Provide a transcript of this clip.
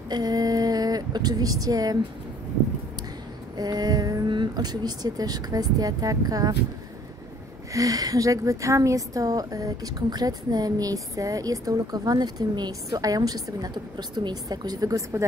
Oczywiście też kwestia taka, że jakby tam jest to jakieś konkretne miejsce, jest to ulokowane w tym miejscu, a ja muszę sobie na to po prostu miejsce jakoś wygospodarować.